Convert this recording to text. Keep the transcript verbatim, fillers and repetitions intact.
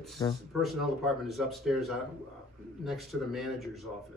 No. Personnel department is upstairs, uh, next to the manager's office.